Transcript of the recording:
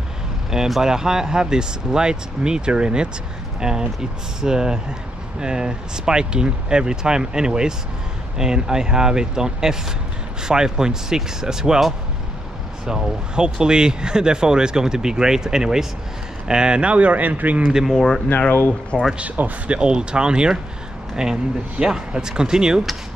But I have this light meter in it, and it's spiking every time anyways. And I have it on f5.6 as well. So hopefully the photo is going to be great anyways. And now we are entering the more narrow part of the old town here. And yeah, let's continue.